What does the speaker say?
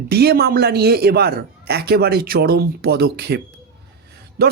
DA মামলা নিয়ে এবার একেবারে চরম পদক্ষেপ।